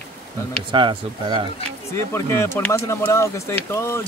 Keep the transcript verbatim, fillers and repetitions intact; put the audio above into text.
Empezar a superar. Sí, porque por más enamorado que esté y todo,